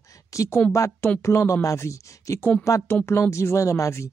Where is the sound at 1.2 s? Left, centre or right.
Left.